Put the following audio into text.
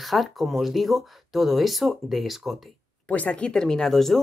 Dejar, como os digo, todo eso de escote. Pues aquí he terminado yo.